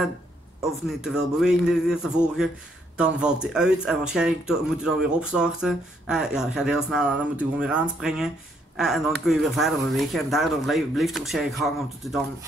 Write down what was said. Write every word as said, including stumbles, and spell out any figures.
Of niet te veel beweging, dit de vorige. Dan valt hij uit en waarschijnlijk moet hij dan weer opstarten. Eh, ja, dat gaat heel snel en dan moet hij gewoon weer aanspringen. Eh, en dan kun je weer verder bewegen en daardoor blijft, blijft hij waarschijnlijk hangen, omdat hij dan